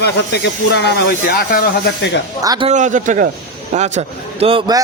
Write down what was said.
বাসার থেকে পুরান আনা হয়েছে 18,000 টাকা। 18,000 টাকা। আচ্ছা, তো।